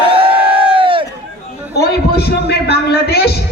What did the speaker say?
ওই বৈষম্যের বাংলাদেশ।